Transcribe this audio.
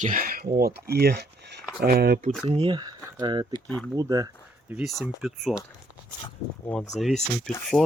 От, і по ціні такий буде 8500. От, за 8500.